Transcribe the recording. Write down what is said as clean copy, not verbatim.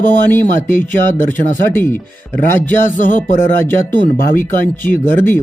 भवानी मातेच्या दर्शनासाठी राज्यासह परराज्यातून भाविकांची गर्दी.